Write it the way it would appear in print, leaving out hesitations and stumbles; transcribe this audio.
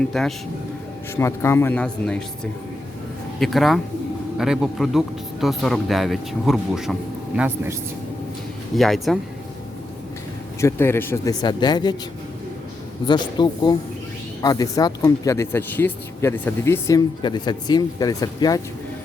Теж шматками на знижці. Ікра рибопродукт 149, горбуша на знижці. Яйця 4,69 за штуку, а десятком 56, 58, 57, 55.